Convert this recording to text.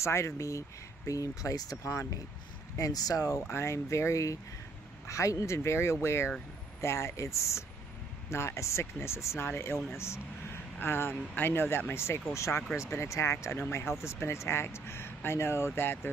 Of me being placed upon me. And so I'm very heightened and very aware that it's not a sickness, it's not an illness. I know that my sacral chakra has been attacked. I know my health has been attacked. I know that